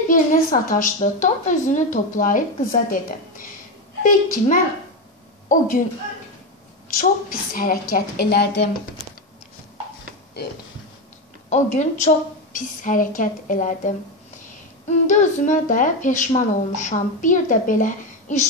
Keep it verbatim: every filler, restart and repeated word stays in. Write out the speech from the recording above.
Bir-birinə sataşdı. Tom özünü toplayıb qıza dedi: "Bekki, mən o gün çox pis hərəkət elədim. O gün çox pis hərəkət elədim. İndi özümə də peşman olmuşam. Bir də belə iş.